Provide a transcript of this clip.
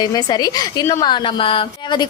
சரி, இன்னும் நம்ம ரேவதி.